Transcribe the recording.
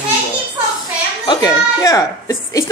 Okay, yeah. It's